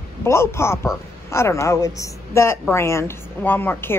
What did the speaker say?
Blow Popper. I don't know, it's that brand. Walmart.